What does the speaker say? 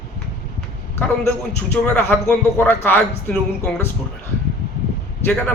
কারণ দেখুন, ছুঁচো মেরা হাত গন্ধ করা কাজ তৃণমূল কংগ্রেস করবে না। যেখানে